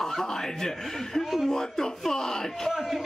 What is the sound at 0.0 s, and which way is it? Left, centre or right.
A man's voice, centre.